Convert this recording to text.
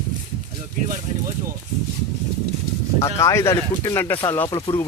ఆ కాయ దాన్ని కుట్టిందంటే సార్ లోపల పురుగు.